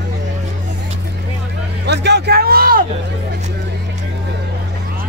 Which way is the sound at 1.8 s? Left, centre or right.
Right.